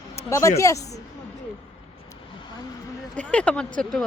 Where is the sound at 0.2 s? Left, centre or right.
Left.